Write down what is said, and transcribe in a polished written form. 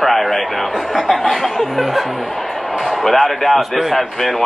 Cry right now. Without a doubt, this has been one.